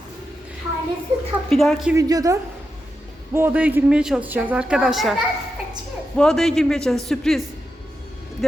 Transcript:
Tanesi Bir dahaki videoda bu odaya girmeye çalışacağız arkadaşlar. Açık. Bu odaya girmeye çalışacağız. Sürpriz.